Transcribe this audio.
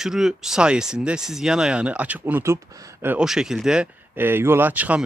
Sayesinde siz yan ayağını açık unutup o şekilde yola çıkamıyorsunuz.